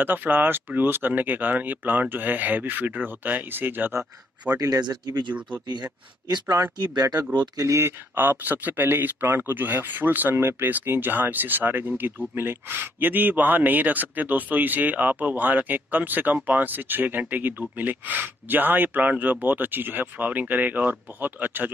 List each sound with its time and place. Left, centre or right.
0.0 s a man's voice: right
4.6 s speech: right
6.4 s speech: right
7.5 s speech: right
8.1 s a man's voice: right